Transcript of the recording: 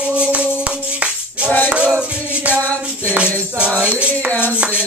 Rayos brillantes salían de